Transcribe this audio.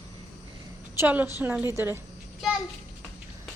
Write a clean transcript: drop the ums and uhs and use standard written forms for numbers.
চলো সোনা ভিতরে। চল।